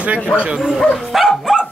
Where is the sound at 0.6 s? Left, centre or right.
Centre.